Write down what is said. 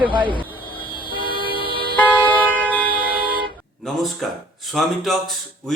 নমস্কার, স্বামী টক্স।